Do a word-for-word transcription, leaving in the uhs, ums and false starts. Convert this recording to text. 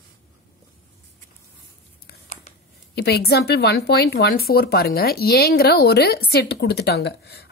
இப்போ example one point one four பாருங்க. ஏங்கிற ஒரு செட் கொடுத்துட்டாங்க.